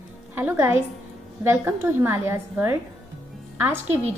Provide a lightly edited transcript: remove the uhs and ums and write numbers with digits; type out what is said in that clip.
Hello guys, welcome to Himalayas world. आज के video